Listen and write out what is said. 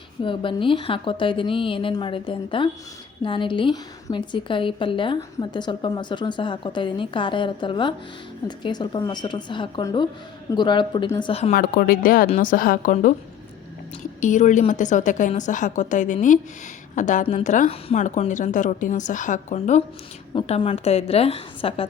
ಇವಾಗ ಬನ್ನಿ ಹಾಕೋತಾ ಇದ್ದೀನಿ ಏನೇನು ಮಾಡಿದ್ದೆ ಅಂತ. ನಾನಿಲ್ಲಿ ಮೆಣಸಿಕಾಯಿ ಪಲ್ಯ ಮತ್ತು ಸ್ವಲ್ಪ ಮೊಸರನ್ನು ಸಹ ಹಾಕೋತಾ ಇದ್ದೀನಿ. ಖಾರ ಇರುತ್ತಲ್ವ, ಅದಕ್ಕೆ ಸ್ವಲ್ಪ ಮೊಸರು ಸಹ ಹಾಕ್ಕೊಂಡು ಗುರಾಳ ಪುಡಿನೂ ಸಹ ಮಾಡ್ಕೊಂಡಿದ್ದೆ, ಅದನ್ನು ಸಹ ಹಾಕ್ಕೊಂಡು ಈರುಳ್ಳಿ ಮತ್ತು ಸೌತೆಕಾಯಿನೂ ಸಹ ಹಾಕೋತಾ ಇದ್ದೀನಿ. ಅದಾದ ನಂತರ ಮಾಡ್ಕೊಂಡಿರೋಂಥ ರೊಟ್ಟಿನೂ ಸಹ ಹಾಕ್ಕೊಂಡು ಊಟ ಮಾಡ್ತಾಯಿದ್ರೆ ಸಖತ್.